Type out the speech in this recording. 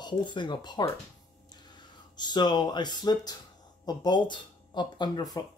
Whole thing apart. So I slipped a bolt up under